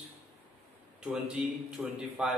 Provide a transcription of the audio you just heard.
20, 25.